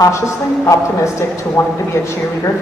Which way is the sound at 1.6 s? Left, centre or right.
Left.